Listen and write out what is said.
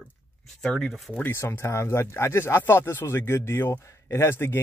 30 to 40 sometimes. I thought this was a good deal. It has the game.